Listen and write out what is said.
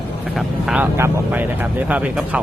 นะครับ ขากลับออกไปนะครับ เดี๋ยวพาไปกับข้าว